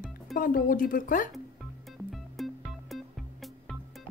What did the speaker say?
호박아, 너 옷 입을 거야?